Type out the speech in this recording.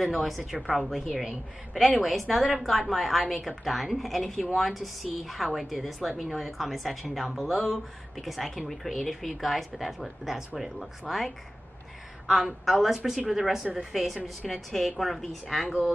The noise that you're probably hearing. But anyways, now that I've got my eye makeup done, and if you want to see how I did this, let me know in the comment section down below, because I can recreate it for you guys, but that's what it looks like. Let's proceed with the rest of the face. I'm just going to take one of these angled